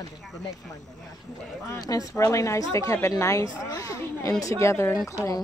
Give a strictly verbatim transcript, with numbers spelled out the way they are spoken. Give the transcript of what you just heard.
The next Monday. It's really nice. They kept it nice and together and clean.